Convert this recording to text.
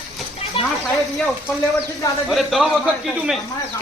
ના સાહેબ, અહીંયા ઉપર લેવલ થી દાદાગીરી. અરે, 10 વખત કીધું મેં.